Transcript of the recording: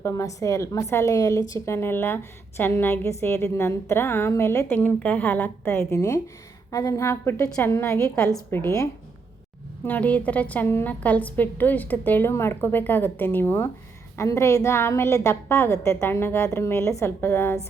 ಮಸಾಲೆಯಲ್ಲಿ ಚಿಕನ್ ಎಲ್ಲ ಚೆನ್ನಾಗಿ ಸೇರಿದ ನಂತರ ಆಮೇಲೆ ತೆಂಗಿನಕಾಯಿ ಹಾಲು ಹಾಕ್ತಾಯಿದ್ದೀನಿ. ಅದನ್ನು ಹಾಕಿಬಿಟ್ಟು ಚೆನ್ನಾಗಿ ಕಲಸ್ಬಿಡಿ. ನೋಡಿ, ಈ ಥರ ಚೆನ್ನಾಗಿ ಕಲಸ್ಬಿಟ್ಟು ಇಷ್ಟು ತೆಳು ಮಾಡ್ಕೋಬೇಕಾಗುತ್ತೆ ನೀವು. ಅಂದರೆ ಇದು ಆಮೇಲೆ ದಪ್ಪ ಆಗುತ್ತೆ, ತಣ್ಣಗಾದ್ರ ಮೇಲೆ ಸ್ವಲ್ಪ.